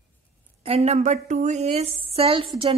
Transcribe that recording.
And number 2 is self